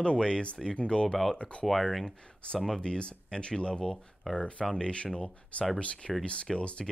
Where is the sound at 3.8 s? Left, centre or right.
Centre.